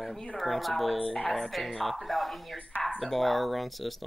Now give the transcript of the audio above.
Commuter allowance Principal has been watching talked about in years past as the bar well. run system.